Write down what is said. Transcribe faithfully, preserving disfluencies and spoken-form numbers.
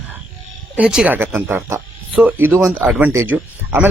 ಹೆಚ್ಚಿಗೆ ಆಗತ್ತಂತ ಅರ್ಥ. ಸೊ ಇದು ಒಂದು ಅಡ್ವಾಂಟೇಜು. ಆಮೇಲೆ.